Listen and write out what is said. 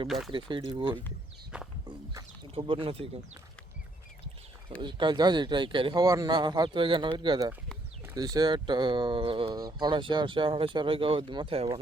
બાકરી સીડી હોય કે ખબર નથી કે. કાલ જાજે ટ્રાય કરી. સવારના 7 વાગ્યાના વાગ્યા હતા, સેટ 4:30, 4, 4:30 વાગ્યા માથે આવ્યા.